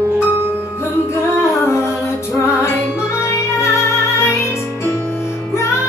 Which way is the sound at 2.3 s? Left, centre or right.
Left.